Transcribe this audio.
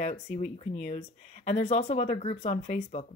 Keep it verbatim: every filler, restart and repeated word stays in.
Out, see what you can use. And there's also other groups on Facebook.